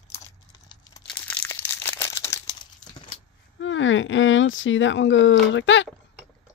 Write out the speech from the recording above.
Alright, and let's see, that one goes like that.